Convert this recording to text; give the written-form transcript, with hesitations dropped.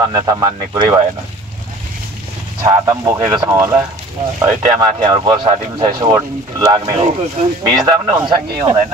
अन्यथा मान्ने कुरै भएन। छाता पनि बोकेको छौँ होला है, त्यहाँ माथि हाम्रो बर्साती पनि छ, यसो ओट लाग्ने हो, भिज्दा पनि हुन्छ, केही हुँदैन।